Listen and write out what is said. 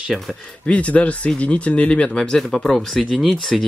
Чем-то. Видите, даже соединительный элемент. Мы обязательно попробуем соединить.